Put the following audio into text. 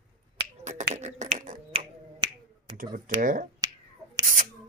Puttu Puttu.